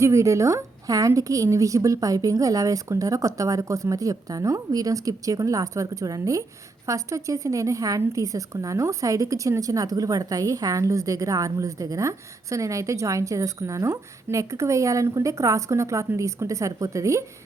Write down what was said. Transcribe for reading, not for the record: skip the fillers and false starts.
ఈ వీడియోలో హ్యాండ్కి ఇన్విజిబుల్ పైపింగ్ ఎలా వేసుకుంటారో కొత్త వారి కోసం అయితే చెప్తాను. వీడియోని స్కిప్ చేయకుండా లాస్ట్ వరకు చూడండి. ఫస్ట్ వచ్చేసి నేను హ్యాండ్ తీసేసుకున్నాను. సైడ్కి చిన్న చిన్న అతుకులు పడతాయి హ్యాండ్ లూజ్ దగ్గర, ఆర్మ్ లూజ్ దగ్గర. సో నేనైతే జాయిన్ చేసేసుకున్నాను. నెక్కి వేయాలనుకుంటే క్రాస్కున్న క్లాత్ని తీసుకుంటే సరిపోతుంది.